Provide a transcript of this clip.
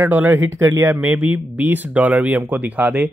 Dollar hit कर लिया, may be $20 भी हमको दिखा दे।